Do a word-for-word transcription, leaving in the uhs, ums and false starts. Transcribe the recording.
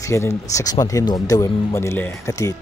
Hianin sex hman hi nuam deuh em mawni le ka ti.